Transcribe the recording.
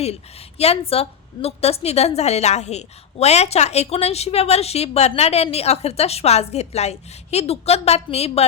Hill यांचं नुकतंच निधन झालेलं आहे. वयाच्या 79व्या वर्षी बर्नार्ड यांनी अखेरचा श्वास घेतला आहे. ही दुःखद बातमी.